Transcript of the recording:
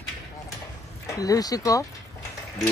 Lucy ko.